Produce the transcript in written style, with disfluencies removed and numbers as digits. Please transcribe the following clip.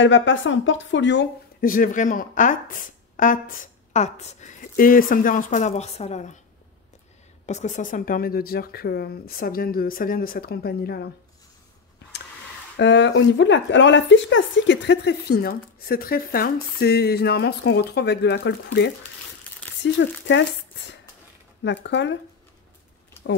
Elle va passer en portfolio. J'ai vraiment hâte, hâte, hâte. Et ça me dérange pas d'avoir ça là, là. Parce que ça me permet de dire que ça vient de cette compagnie-là. Là. Au niveau de la... Alors, la fiche plastique est très très fine. Hein. C'est très fin. C'est généralement ce qu'on retrouve avec de la colle coulée. Si je teste la colle... Oh.